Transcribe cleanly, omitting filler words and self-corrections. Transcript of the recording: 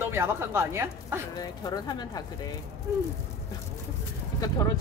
너무 야박한 거 아니야? 원래 결혼하면 다 그래. 그러니까 결혼.